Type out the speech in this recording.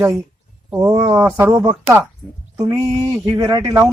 ओ सर्व बघता तुम्ही ही व्हेरायटी लावून.